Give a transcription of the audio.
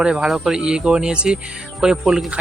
ভালো করে ইয়ে করে নিয়েছি, করে ফুলকে।